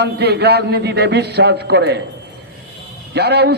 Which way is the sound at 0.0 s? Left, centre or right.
Right.